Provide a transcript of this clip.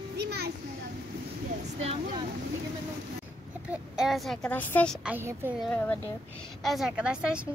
Evet arkadaşlar. Ay, hepinize merhaba diyorum. Evet arkadaşlar, şimdi.